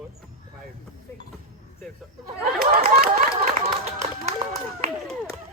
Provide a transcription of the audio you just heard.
5, 6.